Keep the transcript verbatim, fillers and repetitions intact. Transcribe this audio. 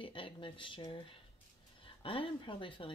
The egg mixture. I am probably filling.